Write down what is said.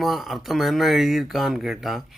அர்த்தம் என்ன எழுதியிருக்கான்னு கேட்டால்,